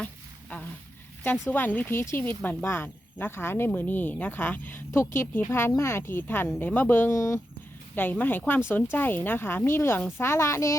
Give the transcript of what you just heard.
จันทร์สุวรรณวิถีชีวิตบ้านๆนะคะ ในมื้อนี้นะคะ ทุกคลิปที่ผ่านมาที่ท่านได้มาเบิง ได้มาให้ความสนใจนะคะ มีเรื่องสาระแน่